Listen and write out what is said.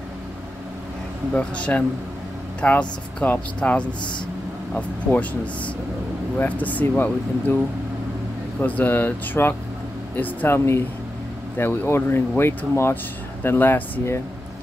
Baruch Hashem, thousands of cups, thousands of portions. We have to see what we can do because the truck is telling me that we're ordering way too much than last year.